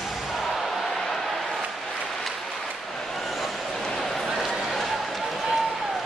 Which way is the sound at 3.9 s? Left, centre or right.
Centre.